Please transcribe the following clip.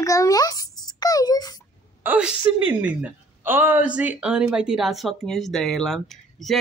Com minhas coisas. Oxe, menina. Hoje, Anne vai tirar as fotinhas dela.